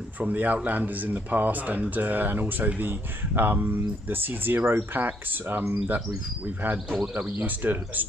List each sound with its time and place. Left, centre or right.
0.2 s speech: right